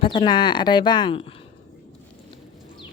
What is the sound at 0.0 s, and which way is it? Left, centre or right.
Speech, centre.